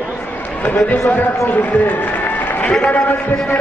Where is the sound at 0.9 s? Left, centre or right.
Left.